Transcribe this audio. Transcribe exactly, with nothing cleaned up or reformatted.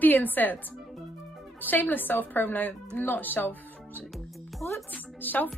Being said, shameless self-promo, not shelf, what? Shelf.